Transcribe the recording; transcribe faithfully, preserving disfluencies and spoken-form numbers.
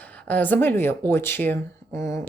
Е, Замилює очі. М,